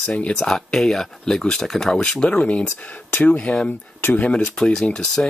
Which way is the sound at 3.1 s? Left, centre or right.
Left.